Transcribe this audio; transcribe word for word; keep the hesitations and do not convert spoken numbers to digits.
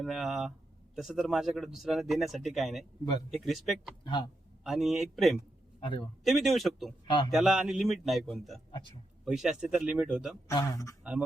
अं, तसं तर माझ्याकडे दुसऱ्यांना देण्यासाठी काय नाही. बर एक रिस्पेक्ट हा. आणि एक प्रेम अरे वा. ते मी देऊ शकतो. हा हा. त्याला आणि लिमिट नाही कोणतं. अच्छा. पैसे असते तर लिमिट होतं. हा हा आणि मग.